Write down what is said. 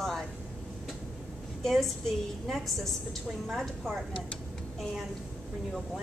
Is the nexus between my department and renewable